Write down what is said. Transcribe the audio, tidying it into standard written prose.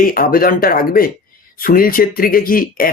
এই আবেদনটা রাখবে? সুনীল ছেত্রীকে কি?